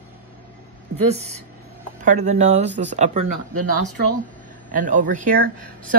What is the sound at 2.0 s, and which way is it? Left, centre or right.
A woman's voice, right.